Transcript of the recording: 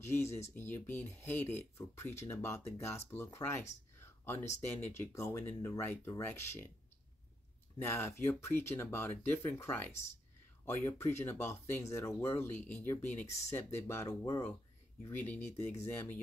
Jesus and you're being hated for preaching about the gospel of Christ, understand that you're going in the right direction. Now, if you're preaching about a different Christ, or you're preaching about things that are worldly and you're being accepted by the world, you really need to examine